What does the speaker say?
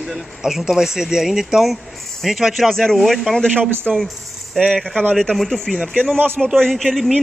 A junta vai ceder ainda, então a gente vai tirar 0,8 para não deixar o pistão com a canaleta muito fina. Porque no nosso motor a gente elimina.